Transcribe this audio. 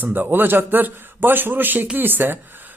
Olacaktır. Başvuru şekli ise